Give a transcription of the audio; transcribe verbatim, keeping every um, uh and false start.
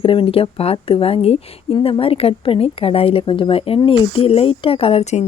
இருக்கிற வெண்டைக்காய் பார்த்து வாங்கி இந்த மாதிரி கட் பண்ணி கடாயில் கொஞ்சமாக எண்ணெய் ஊற்றி லைட்டாக கலர் சேஞ்ச்.